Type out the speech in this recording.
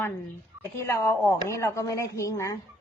แต่ที่เราเอาออกนี่เราก็ไม่ได้ทิ้งนะ